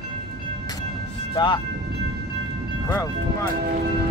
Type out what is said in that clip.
Stop. Bro, come on.